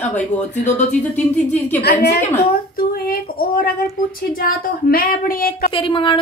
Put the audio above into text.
भाई बहुत सी दो दो चीजें, तीन तीन चीज के। अरे तो तू एक और अगर पूछी जा तो मैं अपनी एक तेरी मंगाने।